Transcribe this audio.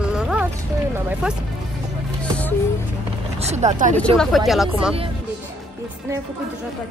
În oraș și n-am mai fost. Și da, tare ducem la hotel acum. Deci, noi am făcut deja toate.